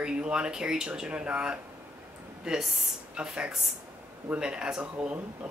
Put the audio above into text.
You want to carry children or not, this affects women as a whole.